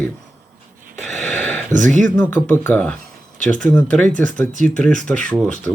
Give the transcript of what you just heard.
Згідно КПК, частина 3 статті 306.